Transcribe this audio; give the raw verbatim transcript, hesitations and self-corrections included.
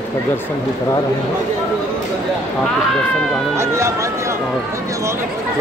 का दर्शन भी करा रहे हैं। आप इस दर्शन का आनंद लें और।